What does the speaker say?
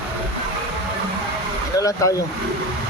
Ano lang tayo?